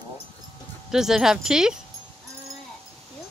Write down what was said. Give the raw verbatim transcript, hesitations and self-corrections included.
Does it have teeth? Uh,